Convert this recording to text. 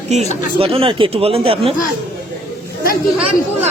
কি ঘটনা কি একটু বলেন তো আপনার?